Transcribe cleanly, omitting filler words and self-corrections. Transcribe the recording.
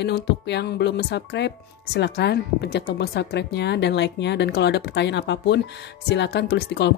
Dan untuk yang belum subscribe, silakan pencet tombol subscribe-nya dan like-nya. Dan kalau ada pertanyaan apapun, silakan tulis di kolom.